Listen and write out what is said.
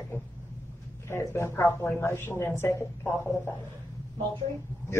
Okay, it's been properly motioned and seconded. Call for the vote. Moultrie?